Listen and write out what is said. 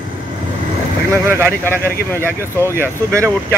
वर्तक नगर में गाड़ी खड़ा करके मैं जाके सो गया। सुबह उठ के।